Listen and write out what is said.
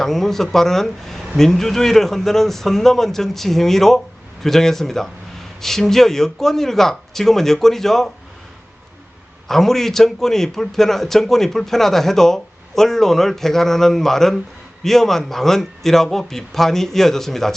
양문석 발언은 민주주의를 흔드는 선 넘은 정치 행위로 규정했습니다. 심지어 여권 일각, 지금은 여권이죠. 아무리 정권이 불편하다 해도 언론을 폐간하는 말은 위험한 망언이라고 비판이 이어졌습니다.